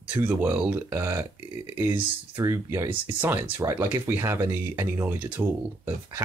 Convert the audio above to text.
to the world is through, you know, it's science, right? Like if we have any knowledge at all of